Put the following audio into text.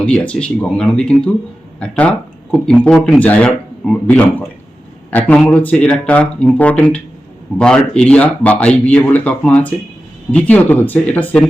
নদী আছে, সেই গঙ্গা নদী কিন্তু একটা খুব ইম্পর্টেন্ট জায়গা বিলং করে। এক নম্বর হচ্ছে এর একটা important bird area বা আইবিএ বলে তকমা আছে। দ্বিতীয়ত হচ্ছে এটা।